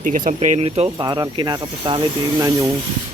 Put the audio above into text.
Tigas ang preno nito, parang kinakapos sa akin. Tingnan yung